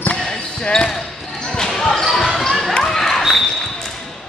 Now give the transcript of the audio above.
Nice set.